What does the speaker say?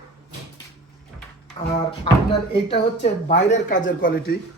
আর আপনার এইটা হচ্ছে বাইরের কাজের কোয়ালিটি।